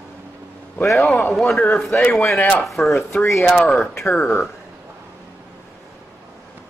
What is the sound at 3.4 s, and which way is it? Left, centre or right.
Speech, centre.